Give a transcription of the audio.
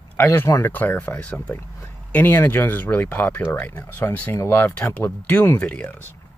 I just wanted to clarify something. Indiana Jones is really popular right now, so I'm seeing a lot of Temple of Doom videos.